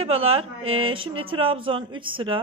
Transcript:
Merhabalar. Şimdi Trabzon 3 sıra.